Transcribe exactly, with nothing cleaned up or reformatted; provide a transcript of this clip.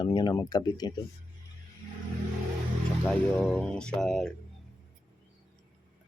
Alam nyo na magkabit nito. Tsaka yung sa.